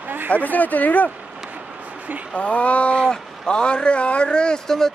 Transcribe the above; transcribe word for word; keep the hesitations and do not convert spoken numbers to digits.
A ver, préstame tu libro. Ah, arre, arre, esto me...